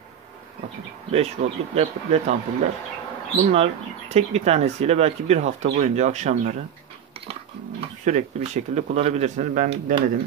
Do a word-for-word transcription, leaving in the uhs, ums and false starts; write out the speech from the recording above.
Bakın beş voltluk led ampuller. Bunlar tek bir tanesiyle belki bir hafta boyunca akşamları sürekli bir şekilde kullanabilirsiniz. Ben denedim.